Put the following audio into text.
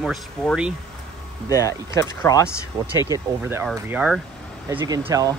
More sporty, the Eclipse Cross will take it over the RVR. As you can tell,